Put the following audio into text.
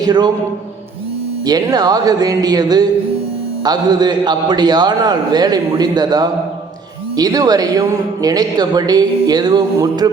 என்ன ஆக வேண்டியது? அஃது அப்படியானால் வேலை முடிந்ததா? இதுவரையும் நினைத்தபடி எதுவும் முற்று.